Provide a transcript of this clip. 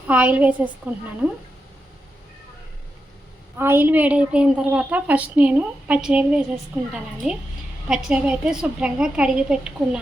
Oil వేసేసుకుంటున్నాను. Oil వేడైపోయిన తర్వాత first నేను పచ్చిరొయ్యలు వేసేసుకుంటానండి. పచ్చిరొయ్యలు అయితే శుభ్రంగా కడిగి పెట్టుకున్నాను.